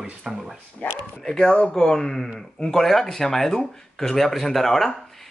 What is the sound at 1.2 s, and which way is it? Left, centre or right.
Speech, centre.